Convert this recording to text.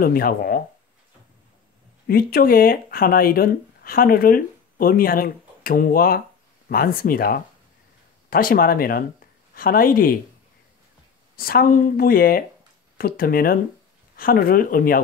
의미하고 위쪽에 하나일은 하늘을 의미하는 경우가 많습니다. 다시 말하면 하나일이 상부에 붙으면 하늘을 의미하고.